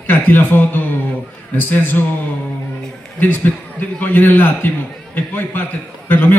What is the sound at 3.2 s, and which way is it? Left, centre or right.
A man's voice, left.